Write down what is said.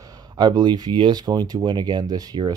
I believe he is going to win again this year.